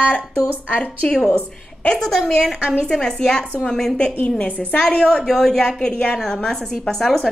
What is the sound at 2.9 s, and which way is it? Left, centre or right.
Speech, left.